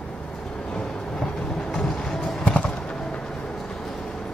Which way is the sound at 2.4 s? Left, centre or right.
Left.